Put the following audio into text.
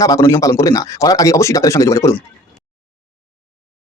বা কোনো নিয়ম পালন করবেন না। করার আগে অবশ্যই ডাক্তারের সঙ্গে যোগাযোগ করুন।